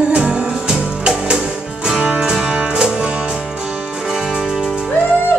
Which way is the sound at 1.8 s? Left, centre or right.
Right.